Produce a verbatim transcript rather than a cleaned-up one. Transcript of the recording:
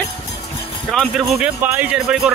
राम प्रभु के बाईस जनवरी को।